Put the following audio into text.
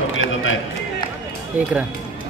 केले जात आहेत. 1 रन.